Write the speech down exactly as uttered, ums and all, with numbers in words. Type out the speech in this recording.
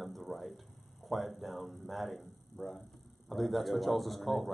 The right quiet down matting. Right. I believe that's what y'all's is called,